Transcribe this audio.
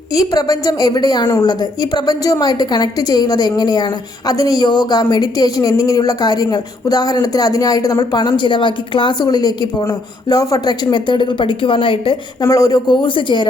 ഈ പ്രപഞ്ചം എവിടെയാണ് ഉള്ളത്? ഈ പ്രപഞ്ചവുമായിട്ട് കണക്ട് ചെയ്യുന്നത് എങ്ങനെയാണ്? അതിന് യോഗ, മെഡിറ്റേഷൻ എന്നിങ്ങനെയുള്ള കാര്യങ്ങൾ. ഉദാഹരണത്തിന് അതിനായിട്ട് നമ്മൾ പണം ചിലവാക്കി ക്ലാസ്സുകളിലേക്ക് പോകണോ? Law of attraction മെത്തേഡുകൾ പഠിക്കുവാനായിട്ട് നമ്മൾ ഓരോ കോഴ്സ് ചേരണം.